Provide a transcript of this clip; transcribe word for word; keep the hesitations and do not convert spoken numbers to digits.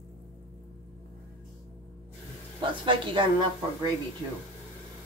Plus, the fact you got enough for gravy too.